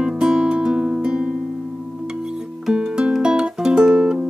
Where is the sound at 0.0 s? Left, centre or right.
Centre.